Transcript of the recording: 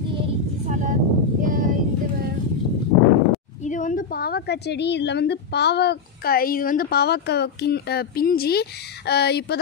ஏறிடுச்சு சில. இது வந்து பாவக்காய் செடி. இதில் வந்து பாவக்காய், இது வந்து பாவக்காய் பிஞ்சு இப்போ.